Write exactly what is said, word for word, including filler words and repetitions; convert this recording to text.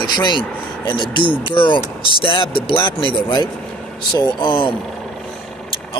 The train, and the dude girl stabbed the black nigga, right? So um, I